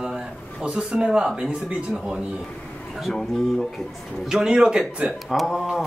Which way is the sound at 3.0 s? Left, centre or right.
Centre.